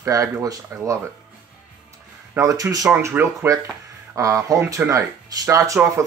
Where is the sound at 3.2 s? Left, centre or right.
Centre.